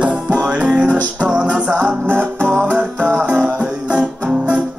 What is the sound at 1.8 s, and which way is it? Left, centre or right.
Music, right.